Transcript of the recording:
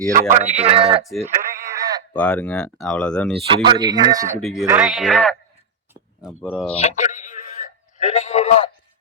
கீரை வியாபாரத்துக்கு வந்தாச்சு பாருங்க. அவ்வளோதான். நீ சிறுகீரை, சுக்குடி கீரை இருக்குது. அப்புறம்.